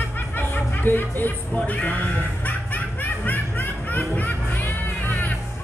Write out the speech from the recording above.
Okay, it's party time.